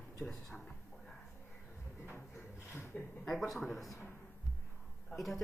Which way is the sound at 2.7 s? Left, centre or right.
Left.